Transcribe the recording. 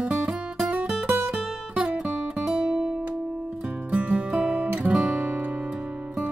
(no speech)